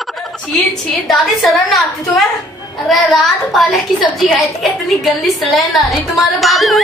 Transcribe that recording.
छी छी दादी शर्म ना आती तुम्हें। अरे रात पालक की सब्जी खाई थी, इतनी गंदी सड़न आ रही तुम्हारे बाद में।